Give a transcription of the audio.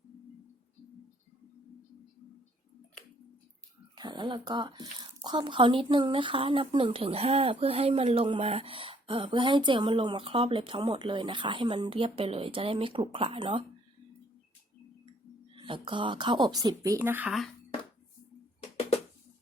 ค่ะแล้วเราก็ คว่ำเขานิดนึงนะคะ นับ1 ถึง 5เพื่อให้มันลงมา เพื่อให้เจลมันลงมาครอบเล็บทั้งหมดเลยนะคะ ให้มันเรียบไปเลยจะได้ไม่ขรุขระเนาะ แล้วก็เข้าอบ10 วินะคะ